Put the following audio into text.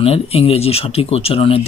ইংরেজি সঠিক উচ্চারণের।